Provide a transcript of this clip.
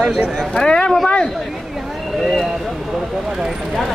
अरे मोबाइल।